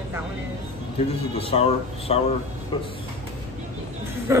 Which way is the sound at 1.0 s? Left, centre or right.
Centre.